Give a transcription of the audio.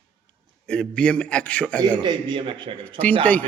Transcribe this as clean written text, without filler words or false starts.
BM 111। তিনটাই BM 111। তিনটাই।